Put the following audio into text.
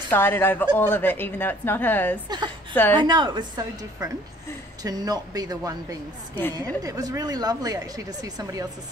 Excited over all of it, even though it's not hers. So I know, it was so different to not be the one being scanned. It was really lovely actually to see somebody else's.